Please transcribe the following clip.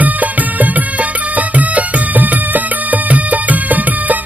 (no speech)